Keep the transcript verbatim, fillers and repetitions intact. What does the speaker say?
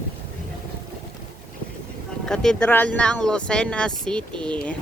Katedral ng Lucena City.